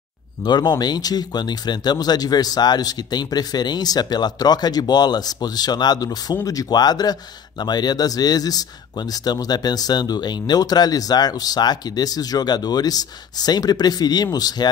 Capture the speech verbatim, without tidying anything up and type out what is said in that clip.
Normalmente, quando enfrentamos adversários que têm preferência pela troca de bolas posicionado no fundo de quadra, na maioria das vezes, quando estamos, né, pensando em neutralizar o saque desses jogadores, sempre preferimos realizar